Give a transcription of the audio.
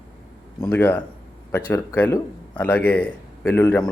ముందుగా పచ్చిమిరపకాయలు, అలాగే వెల్లుల్లి రెమ్మలు.